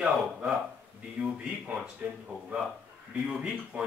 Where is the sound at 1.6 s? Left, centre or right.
Centre.